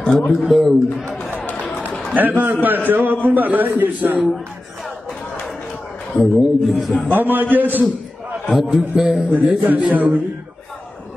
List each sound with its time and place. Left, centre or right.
0.3 s a man's voice: centre
2.1 s a man's voice: right
6.1 s a man's voice: centre
7.1 s a man's voice: right
8.7 s a man's voice: centre
9.3 s speech: right